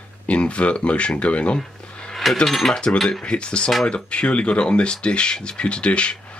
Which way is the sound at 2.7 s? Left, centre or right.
Left.